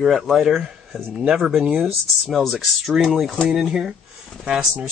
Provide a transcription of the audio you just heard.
Cigarette lighter has never been used. Smells extremely clean in here. Passenger